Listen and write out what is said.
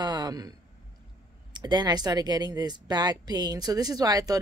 Then I started getting this back pain. So this is why I thought